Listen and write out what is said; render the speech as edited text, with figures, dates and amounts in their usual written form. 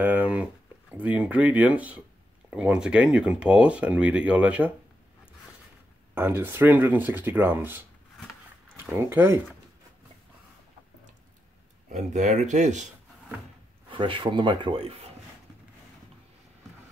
The ingredients, once again, you can pause and read at your leisure. And it's 360 grams. Okay. And there it is, fresh from the microwave.